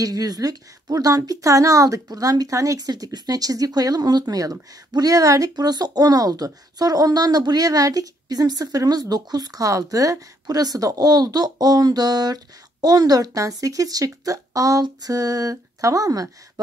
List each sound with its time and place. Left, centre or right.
0.0 s a woman's voice: right